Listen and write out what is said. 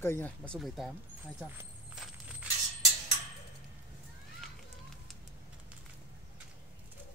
Cây như này, mã số 18, 200.